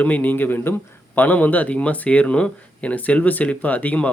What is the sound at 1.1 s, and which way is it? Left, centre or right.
Speech, left.